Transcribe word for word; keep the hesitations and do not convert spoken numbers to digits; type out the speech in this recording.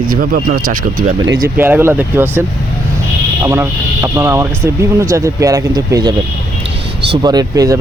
যেভাবে আপনারা চাষ করতে পারবেন। এই যে পেয়ারাগুলো দেখতে পাচ্ছেন, আপনার আপনারা আমার কাছ থেকে বিভিন্ন জাতের পেয়ারা কিন্তু পেয়ে যাবেন, সুপার রেড পেয়ে যাবেন।